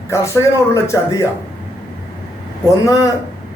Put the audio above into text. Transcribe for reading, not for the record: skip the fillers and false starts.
കർഷകനോടുള്ള ചതിയാണ്. ഒന്ന്,